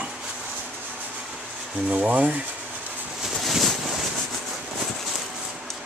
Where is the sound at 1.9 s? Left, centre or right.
Right.